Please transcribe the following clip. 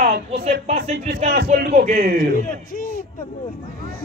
Você passa sem triscar nas folhas do coqueiro.